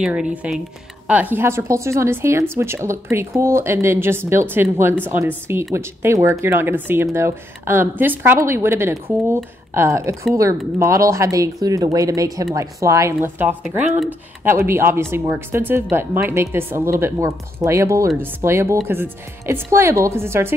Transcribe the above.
Or anything. He has repulsors on his hands, which look pretty cool, and then just built-in ones on his feet, which they work. You're not going to see him though. This probably would have been a cooler model had they included a way to make him like fly and lift off the ground. That would be obviously more expensive, but might make this a little bit more playable or displayable, because it's playable because it's articulated.